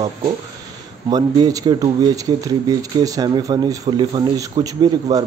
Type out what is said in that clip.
आपको 1 BHK, 2 BHK, 3 BHK, semi furnish, fully furnish, कुछ भी रिक्वायरमेंट।